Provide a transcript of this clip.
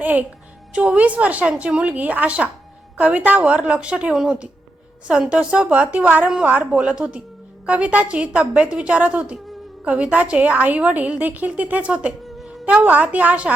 एक 24 वर्षांची मुलगी आशा कवितावर लक्ष ठेवून होती. संतोषसोबत ती वारंवार बोलत होती. कविताची तब्येत विचारत होती. कविताचे आई वडील देखील तिथेच होते. तेव्हा ती आशा.